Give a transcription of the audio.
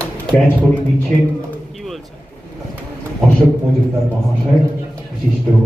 Batch পরিয়ে দিচ্ছেন অশোক মজুমদার মহাশয়, বিশিষ্ট।